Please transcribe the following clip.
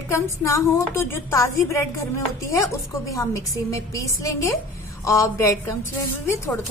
Crumbs ना हो तो जो ताज़ी ब्रेड घर में होती है उसको भी हम मिक्सी में पीस लेंगे और ब्रेड क्रम्स में भी थोड़ा।